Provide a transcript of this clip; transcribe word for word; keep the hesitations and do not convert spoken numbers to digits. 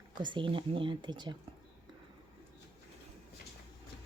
Kusina ni Ate Jack.